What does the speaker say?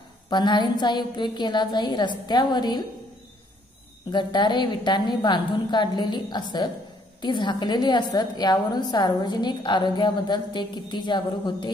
पन्हाळींचाही उपयोग केला जाई. रस्त्यावरील गटारे विटांनी बांधून काढलेली असत, ती झाकलेली असत. यावरून सार्वजनिक आरोग्याबद्दल ते किती जागरूक होते.